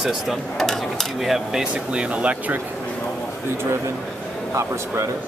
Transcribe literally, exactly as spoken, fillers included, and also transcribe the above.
System. As you can see, we have basically an electrically driven hopper spreader.